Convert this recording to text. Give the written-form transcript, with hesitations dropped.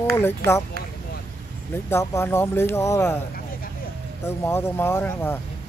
លេខ10លេខ10បាននាំលេងល្អបាទទៅមកទៅមកណាបាទ។